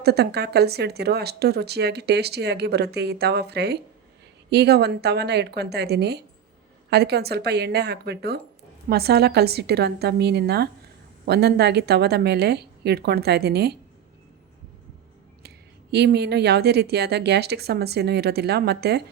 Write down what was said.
ತನಕ ಕಲಸಿಡ್ತಿರೋ ಅಷ್ಟು ರುಚಿಯಾಗಿ ಟೇಸ್ಟಿಯಾಗಿ ಬರುತ್ತೆ ಈ ತವಾ ಫ್ರೈ. ಈಗ ಒಂದು ತವಾನ ಇಟ್ಕೊತಾ ಇದ್ದೀನಿ. ಅದಕ್ಕೆ ಒಂದು ಸ್ವಲ್ಪ ಎಣ್ಣೆ ಹಾಕಿಬಿಟ್ಟು ಮಸಾಲ ಕಲಸಿಟ್ಟಿರೋಂಥ ಮೀನನ್ನು ಒಂದೊಂದಾಗಿ ತವದ ಮೇಲೆ ಇಟ್ಕೊಳ್ತಾ ಇದ್ದೀನಿ. ಈ ಮೀನು ಯಾವುದೇ ರೀತಿಯಾದ ಗ್ಯಾಸ್ಟ್ರಿಕ್ ಸಮಸ್ಯೆನೂ ಇರೋದಿಲ್ಲ ಮತ್ತು.